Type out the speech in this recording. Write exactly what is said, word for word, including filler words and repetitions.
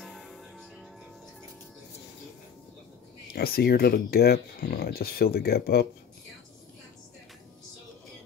I see here a little gap. I just fill the gap up.